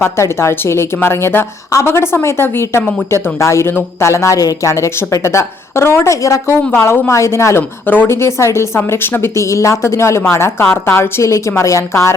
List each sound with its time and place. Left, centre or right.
0.0 s speech: left
6.5 s speech: left
7.9 s speech: left
11.2 s speech: left